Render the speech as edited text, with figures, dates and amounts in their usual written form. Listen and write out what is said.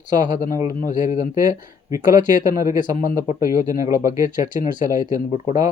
ಪ್ರೋತ್ಸಾಹಧನಗಳನ್ನು ಸೇರಿದಂತೆ ವಿಕಲಚೇತನರಿಗೆ ಸಂಬಂಧಪಟ್ಟ ಯೋಜನೆಗಳ ಬಗ್ಗೆ ಚರ್ಚೆ ನಡೆಸಲಾಯಿತು ಅಂದ್ಬಿಟ್ಟು ಕೂಡ.